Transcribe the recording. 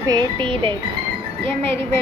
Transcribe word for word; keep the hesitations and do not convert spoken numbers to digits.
बेटी देख, ये मेरी बेटी।